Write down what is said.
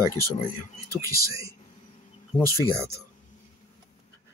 Chi sono io? E tu chi sei? Uno sfigato.